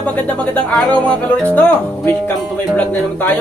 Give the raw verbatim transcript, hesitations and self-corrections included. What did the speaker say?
Magandang magandang araw mga kalorits, no? Welcome to my vlog na naman tayo.